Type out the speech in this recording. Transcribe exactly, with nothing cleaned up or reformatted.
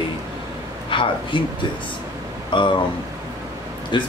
Hot pink disc. Um, it's